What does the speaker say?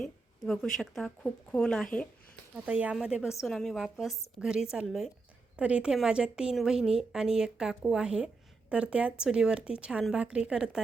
बघू शकता, खूप खोल आहे. आता यामध्ये बसून आम्ही वापस घरी चाललो आहे. तर इथे माझ्या तीन वहिनी आणि एक काकू आहे, तर त्या चुलीवरती छान भाकरी करताय.